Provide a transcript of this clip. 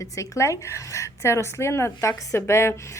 Цей клей. Ця рослина так себе.